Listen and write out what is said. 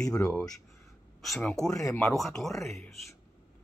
Libros. Se me ocurre Maruja Torres.